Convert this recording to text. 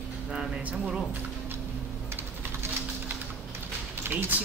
그 다음에 참고로 H.